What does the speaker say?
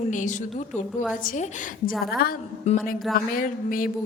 নেই, শুধু টোটো আছে। যারা মানে গ্রামের মেয়ে।